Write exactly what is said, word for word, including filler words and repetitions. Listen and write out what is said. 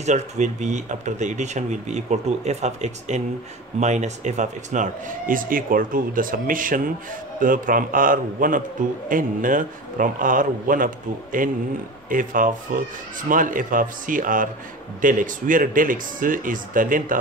Result will be after the addition will be equal to f of xn minus f of x naught is equal to the summation uh, from r one up to n, from r one up to n f of uh, small f of C R del x, where del x is the length.